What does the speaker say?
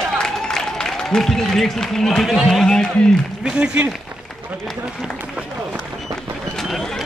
Gut, bitte die Wechselzone bitte freihalten.